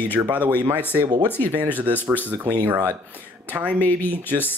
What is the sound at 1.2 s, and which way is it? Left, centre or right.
Speech, left.